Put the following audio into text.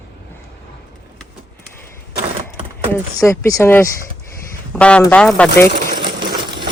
হচ্ছে পিছনের বারান্দা বা ডেক।